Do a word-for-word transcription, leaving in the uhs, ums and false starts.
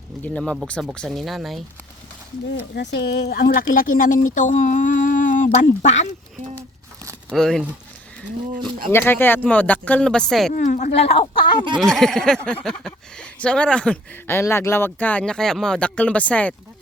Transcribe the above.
Hindi na mabuksa-buksan ni nanay. Hindi, kasi ang laki-laki namin nitong banban. Un. Nya kay kayat mo, dakkel na baset. Hmm, maglalaw ka. So nga raon, ang laglawag ka, nya kaya mo, dakkel na baset.